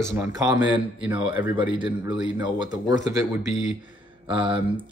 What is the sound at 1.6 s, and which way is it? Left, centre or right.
A man's voice, centre.